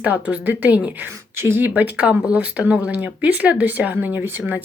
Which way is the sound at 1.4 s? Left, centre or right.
Right.